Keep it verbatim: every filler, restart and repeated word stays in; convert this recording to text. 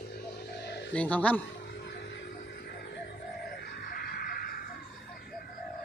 หนึ่งสองสาม